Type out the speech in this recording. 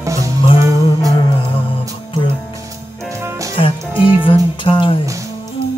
The murmur of a brook at eventide.